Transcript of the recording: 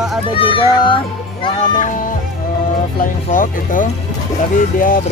Ada juga wahana Flying Fox itu, tapi dia.